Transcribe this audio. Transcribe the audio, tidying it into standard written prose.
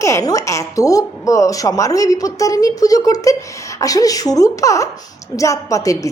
কেন এত সমারোহে বিপত্তারিণীর পুজো করতেন? আসলে সুরূপা জাতপাতের।